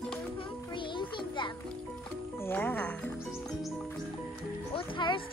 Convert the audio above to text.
Reusing them. Yeah. Old tires.